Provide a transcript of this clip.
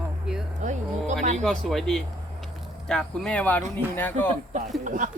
เยอะ เอ้ย โอ้อันนี้ก็สวยดี จากคุณแม่วารุณีนะก็